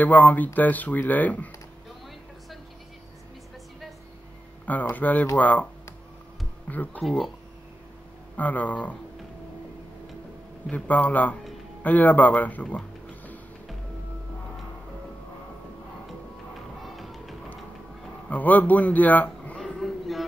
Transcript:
Voir en vitesse où il est. Il y a au moins une personne qui visite, mais c'est pas Sylvestre. Alors, je vais aller voir. Je cours. Alors, il est par là. Ah, il est là-bas, voilà, je vois. Rebundia.